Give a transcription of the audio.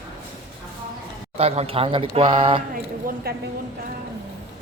ใต้ท้องช้างกันดีกว่า ไปวนกันไปวนกัน